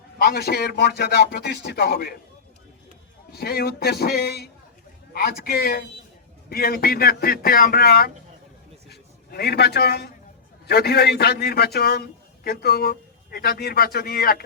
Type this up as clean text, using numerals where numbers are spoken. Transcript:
মানুষের মর্যাদা প্রতিষ্ঠিত হবে। সেই উদ্দেশ্যেই আজকে বিএনপির নেতৃত্বে আমরা নির্বাচন, যদিও এটা নির্বাচন, কিন্তু এটা নির্বাচনী এক।